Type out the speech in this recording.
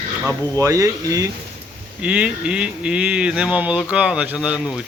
А буває і нема молока, починає, ну,